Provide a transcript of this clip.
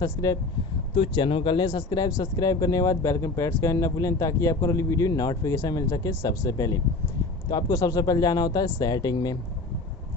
Subscribe तो channel कर लें सब्सक्राइब। सब्सक्राइब करने के बाद bell icon press करना ना भूलें ताकि आपको अगली वीडियो नोटिफिकेशन मिल सके सबसे पहले। तो आपको सबसे पहले जाना होता है सेटिंग में।